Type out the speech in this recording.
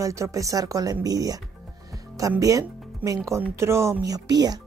Al tropezar con la envidia. También me encontró miopía.